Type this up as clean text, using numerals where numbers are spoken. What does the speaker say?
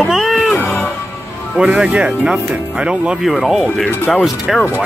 What did I get? Nothing. I don't love you at all, dude. That was terrible.